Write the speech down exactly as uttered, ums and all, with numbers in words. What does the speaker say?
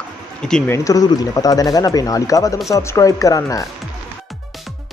ඉතින් මෙවැනි තොරතුරු දිනපතා දැනගන්න අපේ නාලිකාව අදම සබ්ස්ක්‍රයිබ් කරන්න.